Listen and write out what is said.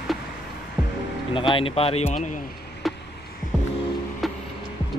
Kinakain ni pare yung ano, yung.